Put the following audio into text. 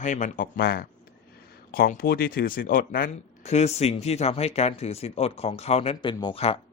ให้มันออกมา ของผู้ที่ถือศีลอดนั้น คือสิ่งที่ทำให้การถือศีลอดของเขานั้นเป็นโมฆะ